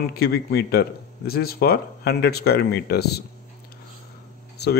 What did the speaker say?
Cubic meter. This is for 100 square meters. So